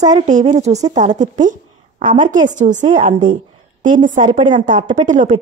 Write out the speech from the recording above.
ఒకసారి టీవీని చూసి తల తిప్పి అమర్ కేసు చూసి అంది, దీన్ని సరిపడినంత అట్టపెట్టెలో.